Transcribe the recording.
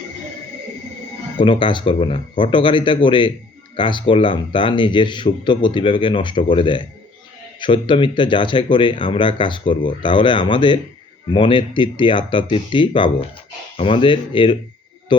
কোনো কাজ করব না। হঠকারিতা করে কাজ করলাম, তা নিজের সুপ্ত প্রতিভাকে নষ্ট করে দেয়। সত্য মিথ্যা যাচাই করে আমরা কাজ করব, তাহলে আমাদের মনের তৃপ্তি, আত্মার তৃপ্তি পাবো। আমাদের এর তো।